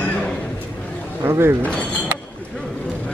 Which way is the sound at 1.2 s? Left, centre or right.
Right.